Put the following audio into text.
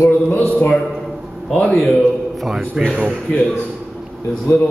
For the most part, audio experience Five people. for kids is little.